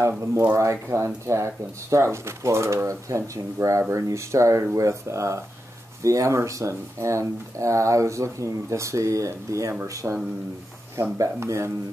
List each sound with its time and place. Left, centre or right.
0.6 s speech: right